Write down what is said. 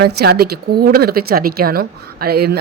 ചതിക്ക് കൂടെ നിർത്തി ചതിക്കാനോ.